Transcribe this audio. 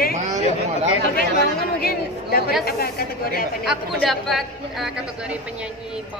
Oke, Mbak Unga mungkin dapat apa, kategori apa nih? Aku dapat kategori penyanyi.